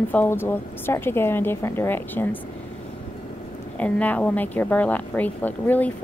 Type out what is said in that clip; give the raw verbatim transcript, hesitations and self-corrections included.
Folds will start to go in different directions, and that will make your burlap wreath look really